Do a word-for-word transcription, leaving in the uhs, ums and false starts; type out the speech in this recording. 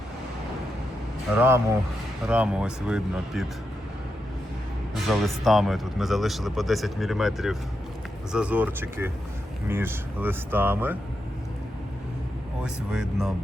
Раму, раму ось видно під за листами. Тут ми залишили по десять міліметрів зазорчики між листами. Ось видно.